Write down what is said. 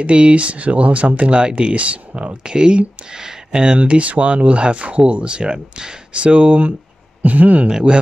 This, so we'll have something like this. Okay, and this one will have holes here. So we have